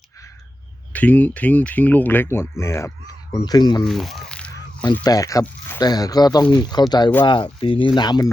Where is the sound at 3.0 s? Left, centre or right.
Left.